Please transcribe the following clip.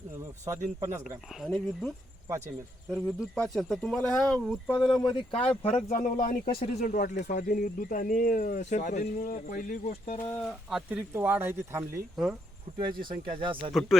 स्वाधीन 50 ग्रॅम. आणि विद्युत? 5 ml. तर विद्युत 5. तर तुम्हाला ह्या उत्पादनामध्ये काय फरक जाणवला आणि कसे रिझल्ट वाटले स्वाधीन, विद्युत आणि सेलक्रॉन? स्वाधीनमुळं पहिली गोष्ट तर अतिरिक्त वाढ आहे ती थांबली. फुटव्याची संख्या जास्त झाली. फुटवे.